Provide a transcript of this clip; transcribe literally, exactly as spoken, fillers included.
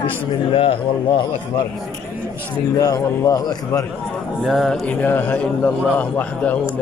بسم الله والله أكبر، بسم الله والله أكبر، لا إله إلا الله وحده.